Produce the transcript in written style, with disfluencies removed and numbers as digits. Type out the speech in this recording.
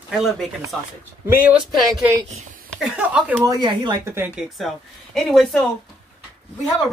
I love bacon and sausage. Me, it was pancake. Okay, well, yeah, he liked the pancake. So anyway, so we have a